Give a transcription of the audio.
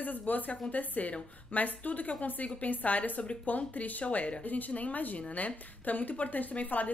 Coisas boas que aconteceram, mas tudo que eu consigo pensar é sobre quão triste eu era. A gente nem imagina, né? Então é muito importante também falar.